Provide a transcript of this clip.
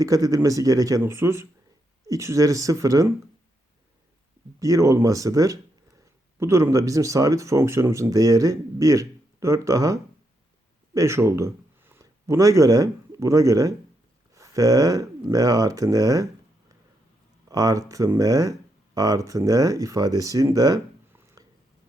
Dikkat edilmesi gereken husus x üzeri 0'ın 1 olmasıdır. Bu durumda bizim sabit fonksiyonumuzun değeri 1, 4 daha 5 oldu. Buna göre f m artı n artı m artı n ifadesinde.